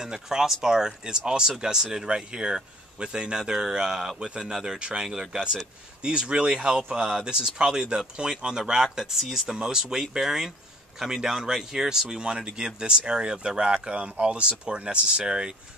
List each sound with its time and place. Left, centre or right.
0.0 s speech: centre
5.0 s speech: centre